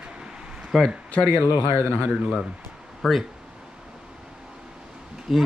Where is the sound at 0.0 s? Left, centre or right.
Right.